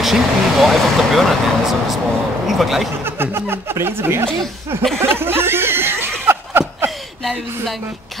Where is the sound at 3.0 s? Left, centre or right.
Right.